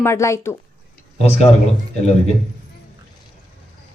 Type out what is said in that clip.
ಮಾಡಲಾಯಿತು. ನಮಸ್ಕಾರಗಳು ಎಲ್ಲರಿಗೆ.